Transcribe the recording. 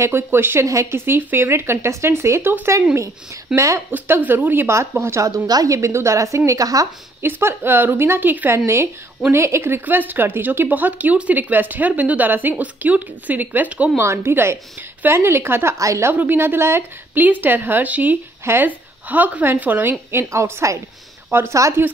कोई क्वेश्चन है किसी फेवरेट कंटेस्टेंट से तो सेंड मी, मैं उस तक जरूर ये बात पहुंचा दूंगा। ये बिंदु दारा सिंह ने कहा। इस पर रुबीना की एक फैन ने उन्हें एक रिक्वेस्ट कर दी जो कि बहुत क्यूट सी रिक्वेस्ट है और बिंदु दारा सिंह उस क्यूट सी रिक्वेस्ट को मान भी गए। फैन ने लिखा था, I love Rubina Dilaik, please tell her she has hug fan following in outside. और साथ ही।